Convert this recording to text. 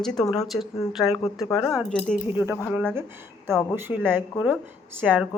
তোমরাও ট্রাই করতে পারো। আর যদি এই ভিডিওটা ভালো লাগে তো অবশ্যই লাইক করো, শেয়ার করো।